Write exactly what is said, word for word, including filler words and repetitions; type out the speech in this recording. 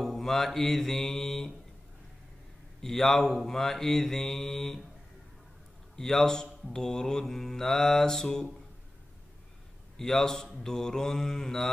Yawma idhin yasduru nnasu yasduru.